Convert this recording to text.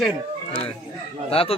হ্যাঁ, তা তো।